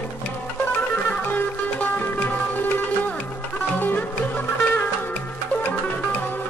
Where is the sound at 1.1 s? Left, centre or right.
Left.